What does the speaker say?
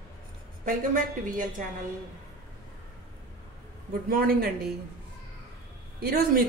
Welcome back to VL channel. Good morning అండి. ఈరోజు.